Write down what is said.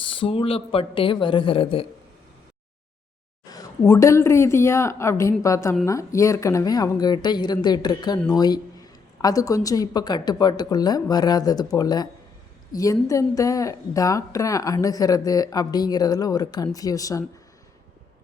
சூழப்பட்டே வருகிறது. உடல் ரீதியாக அப்படின்னு பார்த்தோம்னா, ஏற்கனவே அவங்கக்கிட்ட இருந்துகிட்ருக்க நோய் அது கொஞ்சம் இப்போ கட்டுப்பாட்டுக்குள்ளே வராதது போல், எந்தெந்த டாக்டரை அணுகிறது அப்படிங்கிறதுல ஒரு கன்ஃபியூஷன்.